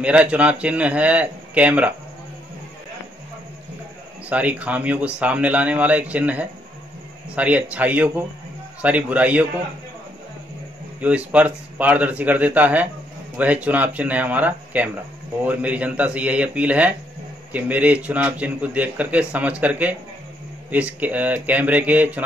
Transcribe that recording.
मेरा चुनाव चिन्ह है कैमरा। सारी खामियों को सामने लाने वाला एक चिन्ह है, सारी अच्छाइयों को, सारी बुराइयों को जो स्पर्श पारदर्शी कर देता है, वह चुनाव चिन्ह है हमारा कैमरा। और मेरी जनता से यही अपील है कि मेरे इस चुनाव चिन्ह को देख करके, समझ करके इस कैमरे के चुनाव।